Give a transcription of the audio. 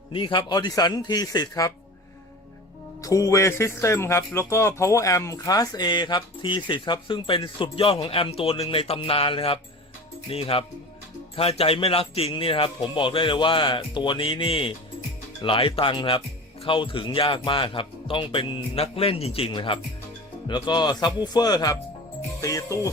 นี่ครับ Audison Thesis ครับ Two Way System ครับ แล้วก็ Power Amp Class A ครับ Thesis ครับ ซึ่งเป็นสุดยอดของแอมป์ตัวหนึ่งในตำนานเลยครับ นี่ครับ ถ้าใจไม่รักจริงนี่ครับ ผมบอกได้เลยว่าตัวนี้นี่หลายตังค์ครับ เข้าถึงยากมากครับ ต้องเป็นนักเล่นจริง ๆ เลยครับ แล้วก็ซับวูเฟอร์ครับ ตีตู้